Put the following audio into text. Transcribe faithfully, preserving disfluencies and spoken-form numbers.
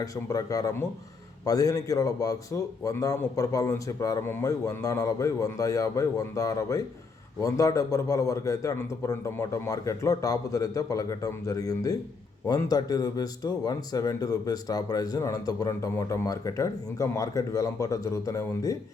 Auction ప్రకారము పదిహేను కిలోల బాక్సు వంద ముప్పై రూపాయల నుంచి ప్రారంభమై వంద నలభై, వంద యాభై, వంద అరవై, వంద డెబ్బై రూపాయల వరకు అయితే అనంతపురం టమోటా మార్కెట్లో టాప్ ధర అయితే పలకటం జరిగింది. One thirty rupees to one seventy rupees top price in Anantapuram tomato market. ఇంకా మార్కెట్ వేలంపాట జరుగుతూనే ఉంది.